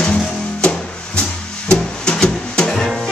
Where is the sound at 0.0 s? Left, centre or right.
Centre.